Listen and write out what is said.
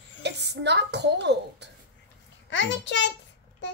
It's not cold. I wanna try.